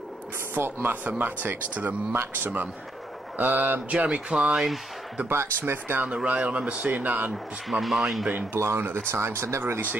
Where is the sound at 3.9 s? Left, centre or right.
Right.